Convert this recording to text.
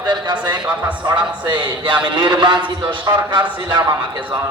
কাছে কথা ছড়াচ্ছে যে আমি নির্বাচিত সরকার ছিলাম, আমাকে।